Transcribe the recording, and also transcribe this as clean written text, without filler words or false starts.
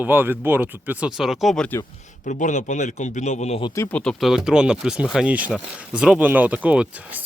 Вал відбору тут 540 обертів, приборна панель комбінованого типу, тобто електронна плюс механічна, зроблена отакого от.